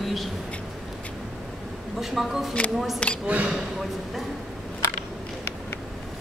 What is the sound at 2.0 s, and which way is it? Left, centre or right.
Speech, centre.